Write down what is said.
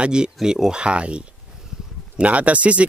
Maji ni uhai, na hata sisi.